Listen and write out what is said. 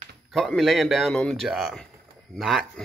Caught me laying down on the job. Not.